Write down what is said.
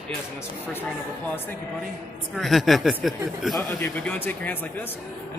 Yes, and that's your first round of applause. Thank you, buddy. It's great. No, I'm just kidding. Okay, but go and take your hands like this. And